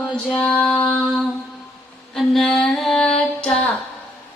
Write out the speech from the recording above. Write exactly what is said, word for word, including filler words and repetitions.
ကြောင့်အနတ္တ။